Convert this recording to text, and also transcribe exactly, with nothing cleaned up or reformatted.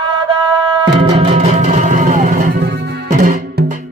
দাদা।